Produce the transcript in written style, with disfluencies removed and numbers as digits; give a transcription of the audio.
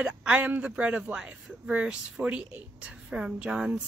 I am the bread of life, verse 48 from John.